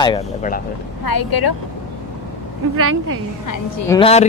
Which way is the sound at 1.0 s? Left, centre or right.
Left.